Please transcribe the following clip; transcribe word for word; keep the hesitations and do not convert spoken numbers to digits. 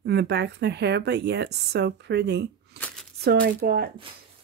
in the back of their hair, but yet so pretty. So I got